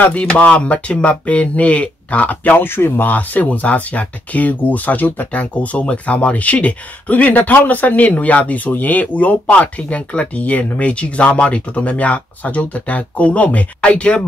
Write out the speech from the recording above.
ဒီမှာမထင်မှတ်ပဲနဲ့ဒါအပြောင်းရွှေ့မှာစိတ်ဝင်စားစရာတကယ်ကိုစာချုပ်သက်တမ်းကုန်ဆုံးမဲ့ကစားသမားတွေရှိတယ်။သူဖြင့်2022နွေရာသီဆိုရင်ဥရောပထိပ်တန်းကလပ်တွေရဲ့နာမည်ကြီးကစားသမားတွေတော်တော်များများစာချုပ်သက်တမ်းကုန်တော့မယ်။အဲ့ထဲ